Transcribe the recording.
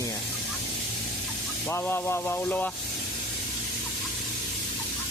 வா வா வா வா, உள்ள வா.